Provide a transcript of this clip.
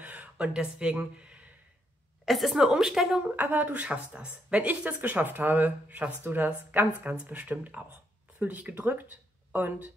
Und deswegen, es ist eine Umstellung, aber du schaffst das. Wenn ich das geschafft habe, schaffst du das ganz, ganz bestimmt auch. Fühl dich gedrückt und